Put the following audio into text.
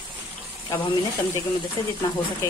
अब हम इन्हें चमचे की मदद से जितना हो सके।